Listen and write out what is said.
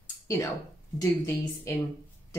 you know, do these in